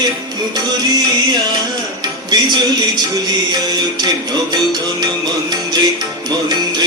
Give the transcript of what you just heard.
মুখরিয়া, বিজলি ঝুলিয়া ওঠে নবঘন মন্দ্রে মন্দ্রে।